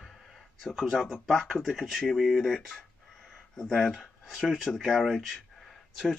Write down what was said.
So it comes out the back of the consumer unit and then through to the garage, through